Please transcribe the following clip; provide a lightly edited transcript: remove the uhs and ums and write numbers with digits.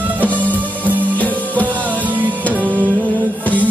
Και πάλι παιδί.